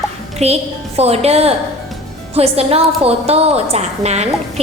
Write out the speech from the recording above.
คลิกโฟลเดอร์ Personal Photo จากนั้น